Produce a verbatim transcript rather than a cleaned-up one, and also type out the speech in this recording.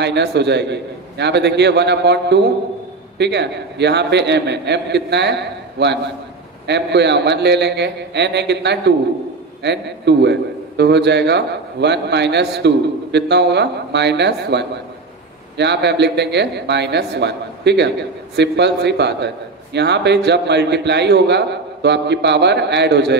Minus हो जाएगी। यहाँ पे देखिए one upon two, ठीक है, यहाँ पे m है, m कितना है वन, m को यहाँ वन ले लेंगे, n है कितना to, N to है, तो हो जाएगा one minus two कितना होगा माइनस वन, यहाँ पे हम लिख देंगे माइनस वन, ठीक है, सिंपल सी बात है। यहाँ पे जब मल्टीप्लाई होगा तो आपकी पावर ऐड हो जाएगी।